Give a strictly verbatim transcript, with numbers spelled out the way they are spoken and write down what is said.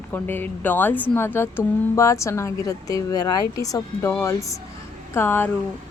ಕೊಂಡೆ dolls ಮಾತ್ರ ತುಂಬ ಚೆನ್ನಾಗಿರುತ್ತೆ. Varieties of dolls, car.